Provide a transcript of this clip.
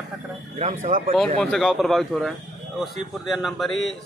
ग्राम सभा कौन कौन से गांव प्रभावित हो रहे हैं? ओसीपुर नंबरी।